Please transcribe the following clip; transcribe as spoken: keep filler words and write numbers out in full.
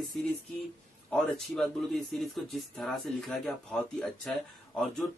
इस सीरीज की और अच्छी बात बोलो तो इस सीरीज को जिस तरह से लिखा गया बहुत ही अच्छा है और जो।